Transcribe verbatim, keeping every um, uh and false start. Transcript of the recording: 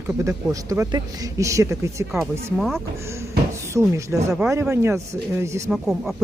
Буде коштувати. І ще такий цікавий смак. Суміш для заварювання з, е, зі смаком.